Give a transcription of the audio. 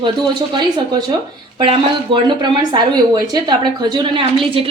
વધુ ઓછો કરી શકો છો, પણ આમાં ગોળનું પ્રમાણ સારું એવું હોય છે. તો આપણે ખજૂર અને આંબલી જેટલા